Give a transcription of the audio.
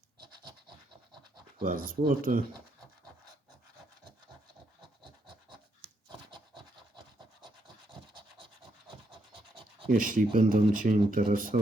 2 złote. Jeśli będą Cię interesować.